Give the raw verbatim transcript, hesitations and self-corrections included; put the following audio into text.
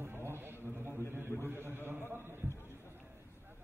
Notamment de.